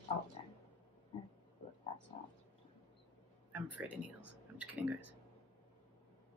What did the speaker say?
All the time. I people that pass out sometimes. I'm afraid of needles. I'm just kidding, guys.